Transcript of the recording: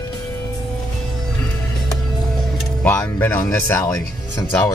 Well, I haven't been on this alley since I